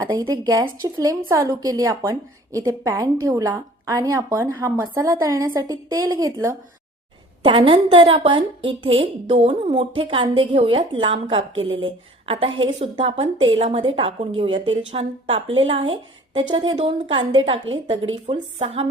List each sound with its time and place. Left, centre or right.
0.0 s a woman's voice: centre